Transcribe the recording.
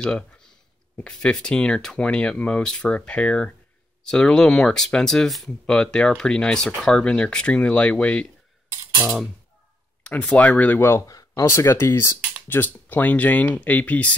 Like 15 or 20 at most for a pair. So they're a little more expensive, but they are pretty nice. They're carbon, they're extremely lightweight, and fly really well. I also got these just plain Jane APC.